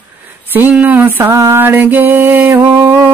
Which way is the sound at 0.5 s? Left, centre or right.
Right.